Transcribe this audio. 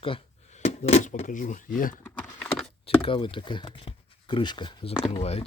Зараз покажу. Є цікава така кришка закривається.